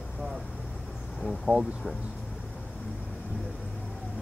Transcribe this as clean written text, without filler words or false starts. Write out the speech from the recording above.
And hold the stretch.